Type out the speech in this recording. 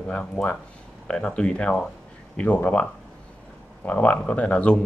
Mua hàng. Đấy là tùy theo ý đồ của các bạn. Và các bạn có thể là dùng.